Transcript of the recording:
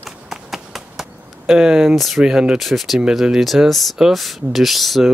And 350 milliliters of dish soap.